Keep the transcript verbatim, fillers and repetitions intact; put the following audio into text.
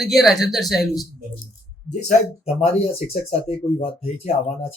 ગેરહાજર દર્શાવેલું છે. જી સાહેબ, તમારી આ શિક્ષક સાથે કોઈ વાત થઈ છે? આવવાના છે?